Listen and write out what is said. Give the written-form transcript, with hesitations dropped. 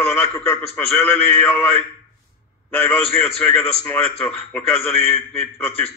Onako kako smo želeli i najvažnije od svega da smo, eto, pokazali i protiv